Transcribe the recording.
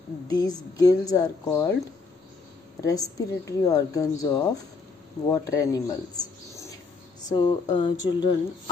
These gills are called respiratory organs of water animals. So children,